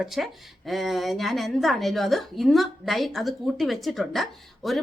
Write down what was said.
പക്ഷേ ഞാൻ എന്താണേലും അത് ഇന്ന് ഡൈ അത് കൂട്ടി വെച്ചിട്ടുണ്ട്. ഒരു